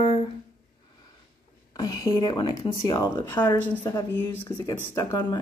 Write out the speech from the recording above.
I hate it when I can see all the powders and stuff I've used because it gets stuck on my